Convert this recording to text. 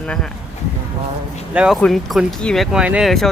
นะฮะ แล้วก็คุณกี้แม็กไมเนอร์โช